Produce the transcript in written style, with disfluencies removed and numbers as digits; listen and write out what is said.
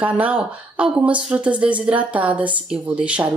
Canal algumas frutas desidratadas. Eu vou deixar o